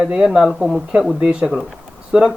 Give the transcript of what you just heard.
ಕಾಯ್ದೆಯ ನಾಲ್ಕು ಮುಖ್ಯ ಉದ್ದೇಶಗಳು. ಸುರಕ್ಷ.